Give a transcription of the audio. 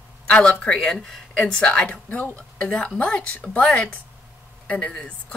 I love Korean, and so I don't know that much, but, and it is